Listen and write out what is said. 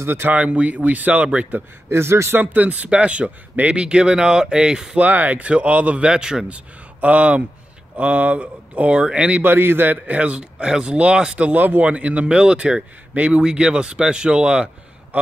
The time we celebrate them. Is there something special? Maybe giving out a flag to all the veterans, or anybody that has lost a loved one in the military. Maybe we give a special